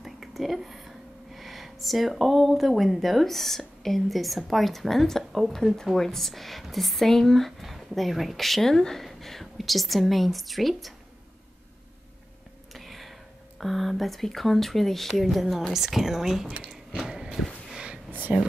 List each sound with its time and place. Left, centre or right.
0.0 s a woman's voice: centre
12.7 s a sound: centre
13.6 s speech: centre
15.2 s speech: centre
17.0 s a sound: centre
18.3 s speech: right